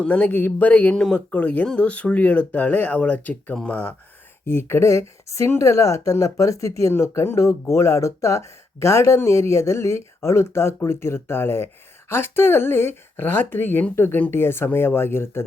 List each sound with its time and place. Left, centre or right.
0.0 s speech: left
0.3 s speech: left
4.4 s speech: left
4.8 s speech: left
6.9 s speech: left